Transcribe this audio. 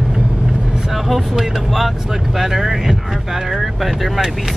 So hopefully the vlogs look better and are better, but there might be